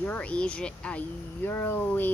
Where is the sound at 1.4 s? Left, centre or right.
Left.